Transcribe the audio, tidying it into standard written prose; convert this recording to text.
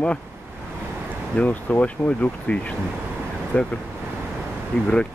98 2000. Так, игроки.